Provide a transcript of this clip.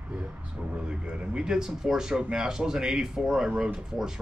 Yeah. Were really good. And we did some four-stroke nationals. In '84, I rode the four-stroke.